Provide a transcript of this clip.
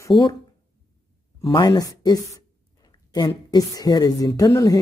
4 minus S, and S here is internal.